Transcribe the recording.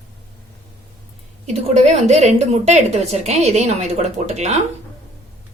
இது கூடவே வந்து 2 முட்டை எடுத்து வச்சிருக்கேன். இதையும் நம்ம இது கூட போட்டுக்கலாம்.